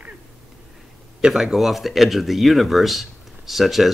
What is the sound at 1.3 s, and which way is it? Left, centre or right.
Speech, centre.